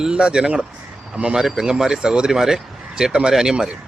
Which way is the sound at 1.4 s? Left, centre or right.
Centre.